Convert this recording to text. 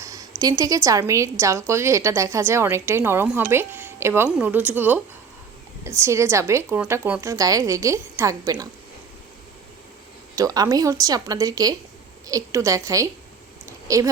3 থেকে 4 মিনিট জাল করলে এটা দেখা যায় অনেকটাই নরম হবে এবং নুডলসগুলো ছেড়ে যাবে, কোনোটা কোনোটার গায়ে লেগে থাকবে না। তো আমি হচ্ছে আপনাদেরকে একটু দেখাই। এইভাবে।